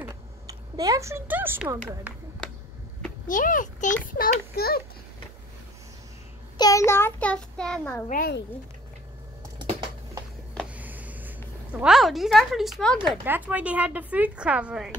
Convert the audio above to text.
They actually do smell good. Yes, they smell good. There are lots of them already. Wow, these actually smell good. That's why they had the food covering.